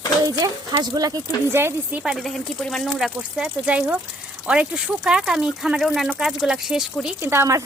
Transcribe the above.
তো এই যে হাঁসগুলাকে একটু ভিজাই দিছি, পানি দেখেন কি পরিমাণ নোংরা করছে। তো যাই হোক, ওরা একটু শুকাক, আমি খামারের অন্যান্য কাজগুলা শেষ করি। কিন্তু আমার